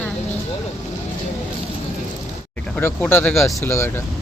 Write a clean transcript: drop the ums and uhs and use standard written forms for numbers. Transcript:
ওটা কোটা থেকে আসছিল গাড়িটা।